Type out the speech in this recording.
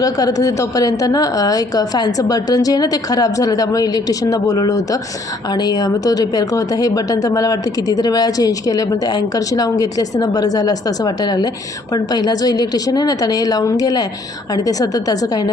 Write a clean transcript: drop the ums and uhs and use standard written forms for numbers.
करत होते तोपर्यंत ना एक फॅनचं बटन जे आहे ना ते खराब झालं, त्यामुळे इलेक्ट्रिशियनला बोलवलं होतं आणि मग तो रिपेअर करत होता. हे बटन तर मला वाटतं कितीतरी वेळा चेंज केले, पण ते अँकरची लावून घेतले असते ना बरं झालं असतं असं वाटायला लागलं. पण पहिला जो इलेक्ट्रिशियन आहे ना त्याने लावून गेला आहे आणि ते सतत त्याचं काही ना.